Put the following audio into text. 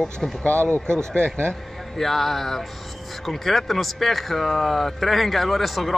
Evropskem pokalu, kar uspeh, ne? Ja, konkreten uspeh, treninga je bilo res ogromno.